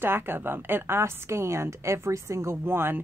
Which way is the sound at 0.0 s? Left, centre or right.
Right.